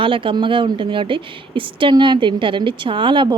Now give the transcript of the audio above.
కమ్మగా ఉంటుంది కాబట్టి ఇష్టంగా తింటారండి. చాలా.